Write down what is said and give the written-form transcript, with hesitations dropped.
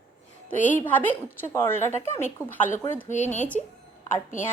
তো এইভাবে উচ্ছে করলাটাকে আমি খুব ভালো করে ধুয়ে নিয়েছি। আর পেঁয়াজ।